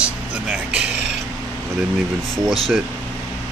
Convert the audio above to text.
The neck. I didn't even force it.